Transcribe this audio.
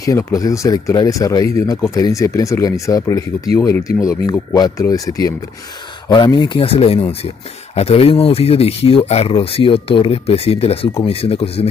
En los procesos electorales a raíz de una conferencia de prensa organizada por el Ejecutivo el último domingo 4 de septiembre. Ahora miren quién hace la denuncia. A través de un oficio dirigido a Rocío Torres, presidente de la Subcomisión de Acusaciones